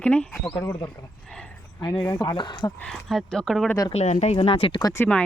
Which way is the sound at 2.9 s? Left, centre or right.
Centre.